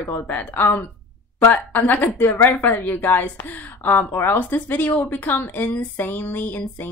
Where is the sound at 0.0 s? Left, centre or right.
Left.